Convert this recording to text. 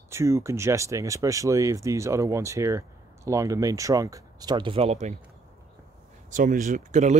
too congesting, especially if these other ones here along the main trunk start developing. So I'm just gonna